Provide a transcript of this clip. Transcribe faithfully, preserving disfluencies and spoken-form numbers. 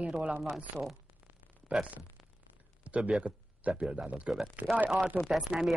Én rólam van szó. Persze. A többiek a te példádat követték. Jaj, Arthur, te ezt nem.